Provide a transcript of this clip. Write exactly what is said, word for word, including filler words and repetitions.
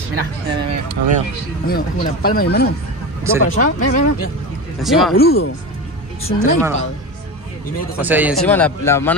Mirá, mirá, mirá. Amigo. Amigo, es como la palma de mi mano. Dos para allá. Mirá, mirá, mirá. Encima. Mirá, boludo. Es un iPad. O sea, y encima la, la mano.